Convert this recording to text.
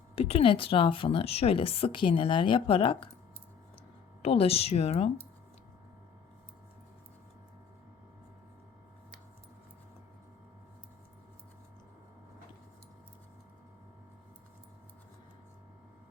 Bütün etrafını şöyle sık iğneler yaparak dolaşıyorum.